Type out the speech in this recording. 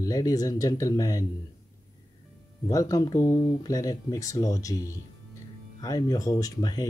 Ladies and gentlemen. Welcome to Planet Mixology. I'm your host Mahesh.